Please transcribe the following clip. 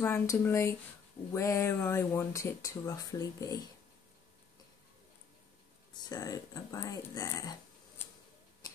Randomly where I want it to roughly be. So about there.